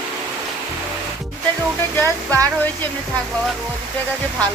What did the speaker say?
ঘুম থেকে উঠে জাস্ট বার হয়েছে, এমনি থাক বাবা, রোদ উঠে গেছে ভালো।